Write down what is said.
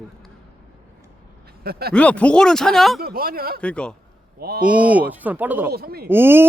누나 보고는 차냐? 너 뭐하냐? 그러니까. 와. 오, 저 사람 빠르더라. 오, 상민이. 오.